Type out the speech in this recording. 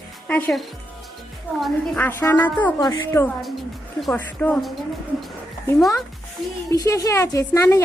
আসো। আসা না তো কষ্ট, কি কষ্ট। হিমো পিসি এসে গেছে, স্নানে।